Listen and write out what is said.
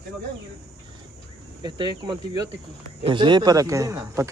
Este es como antibiótico. Pues sí, para que